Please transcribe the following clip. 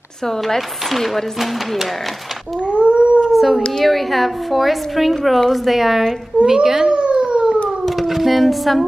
So let's see what is in here. So here we have 4 spring rolls. They are vegan. Then some